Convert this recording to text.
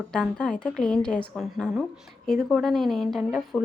పుట్టంతా అయితే క్లీన్ చేసుకుంటున్నాను. ఇది కూడా నేను ఏంటంటే ఫుల్.